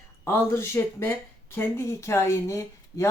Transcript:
Aldırış etme, kendi hikayeni.